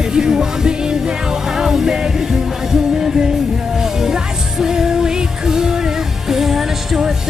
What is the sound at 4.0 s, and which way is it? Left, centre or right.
Music, centre.